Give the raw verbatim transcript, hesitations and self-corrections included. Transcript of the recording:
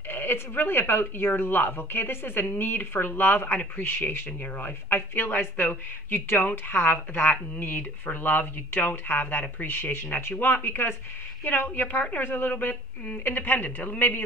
It's really about your love, okay? This is a need for love and appreciation in your life. I feel as though you don't have that need for love. You don't have that appreciation that you want because, you know, your partner is a little bit mm, independent, maybe.